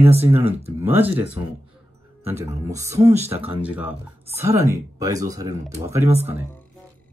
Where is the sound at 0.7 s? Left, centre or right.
Centre.